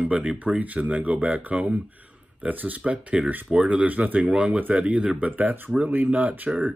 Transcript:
Somebody preach and then go back home. That's a spectator sport, and there's nothing wrong with that either, but that's really not church.